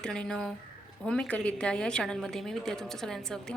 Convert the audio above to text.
मैत्रिणींनो, होममेकर विद्या या चॅनलमध्ये मी विद्या तुमचं सगळ्यांचं अगदी.